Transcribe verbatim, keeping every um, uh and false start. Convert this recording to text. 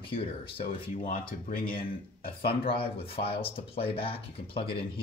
Computer. So if you want to bring in a thumb drive with files to play back, you can plug it in here.